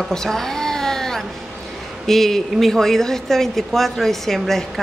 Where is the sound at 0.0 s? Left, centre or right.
Centre.